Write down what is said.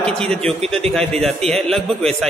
की चीजें जो की तो दिखाई दी जाती है, लगभग वैसा।